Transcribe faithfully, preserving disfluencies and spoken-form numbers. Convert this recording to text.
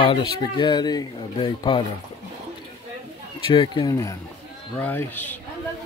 Pot of spaghetti, a big pot of chicken and rice.